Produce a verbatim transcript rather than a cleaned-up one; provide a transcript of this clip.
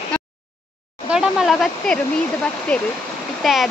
ದೊಡ್ಡಮಲ ಬತ್ತೇರು ಮೀದು ಬತ್ತೇರು ಇತ್ತೆ.